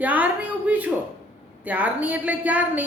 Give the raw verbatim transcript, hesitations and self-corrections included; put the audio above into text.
ત્યારની ઊભી છો? ત્યારની એટલે ક્યારની?